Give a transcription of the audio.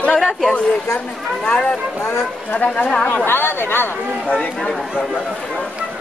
No, gracias. Nada, nada. Nada, nada, agua. Nada de nada. Nadie quiere comprar una canción.